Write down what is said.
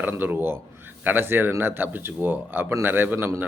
இறந்துருவோம், கடைசியில் என்ன தப்பிச்சுக்குவோம் அப்படின்னு நிறைய பேர் நம்ம.